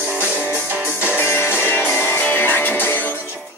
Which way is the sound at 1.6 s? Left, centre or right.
Left.